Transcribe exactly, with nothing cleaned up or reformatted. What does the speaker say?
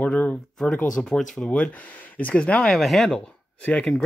Vertical supports for the wood is 'cause now I have a handle. See, I can